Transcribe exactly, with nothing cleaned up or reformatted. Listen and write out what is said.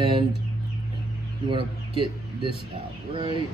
And you wanna get this out right.